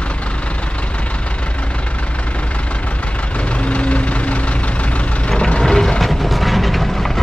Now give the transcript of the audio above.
(no speech)